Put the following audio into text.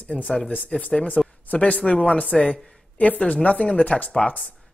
Inside of this if statement. So basically we want to say if there's nothing in the text box,